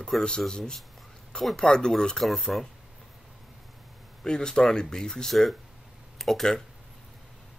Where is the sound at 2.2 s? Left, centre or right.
Centre.